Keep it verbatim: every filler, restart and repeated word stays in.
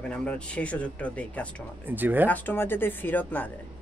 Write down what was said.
আমরা সেই সুযোগটাও দেই কাস্টমার। জি ভাইয়া। কাস্টমার যাতে ফেরত না যায়।